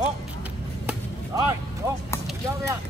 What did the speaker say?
Rồi, vô, vô kìa.